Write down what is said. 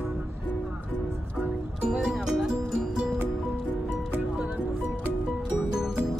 Pueden hablar.